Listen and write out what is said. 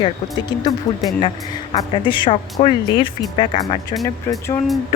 Share করতে কিন্তু ভুলবেন না। আপনাদের সকলের ফিডব্যাক আমার জন্য প্রচণ্ড।